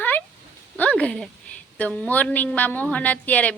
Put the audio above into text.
હું ઘરે તો મોર્નિંગમાં મોહન અત્યારે.